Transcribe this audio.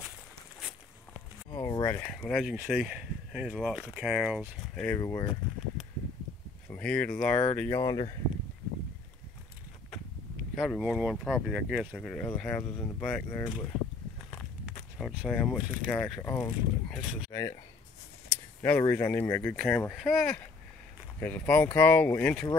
Alrighty, but as you can see, there's lots of cows everywhere. From here to there to yonder. Gotta be more than one property, I guess. I got other houses in the back there, but it's hard to say how much this guy actually owns. But this is it. Another reason I need me a good camera. Because a phone call will interrupt.